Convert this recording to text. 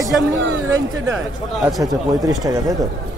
আচ্ছা আচ্ছা, 35 টাকা, তাই তো?